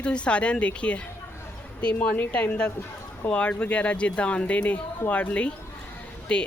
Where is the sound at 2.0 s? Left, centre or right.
Centre.